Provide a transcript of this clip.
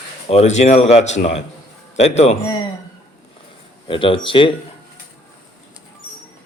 Original গাছ নয়, তাই তো? হ্যাঁ। এটা হচ্ছে।